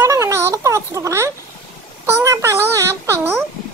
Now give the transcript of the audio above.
நம்ம எடுத்து வச்சிருக்கிற தேங்காய் பாலையும் ஆட் பண்ணி.